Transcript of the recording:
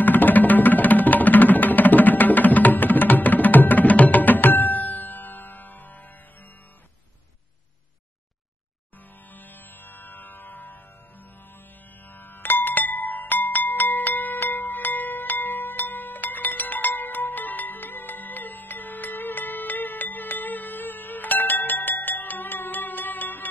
(no speech)